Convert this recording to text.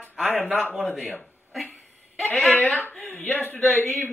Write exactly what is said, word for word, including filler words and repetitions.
I am not one of them. And yesterday evening.